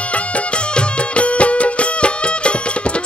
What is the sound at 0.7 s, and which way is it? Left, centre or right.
Music, left.